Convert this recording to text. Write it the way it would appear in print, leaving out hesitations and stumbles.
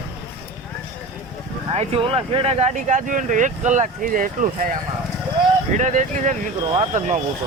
અહીંથી ઓલા છેડે ગાડી કાઢવી હોય ને તો 1 કલાક થઈ જાય, એટલું થાય આમાં. ભીડ જ એટલી છે ને મિત્રો, વાત જ ન પૂછો.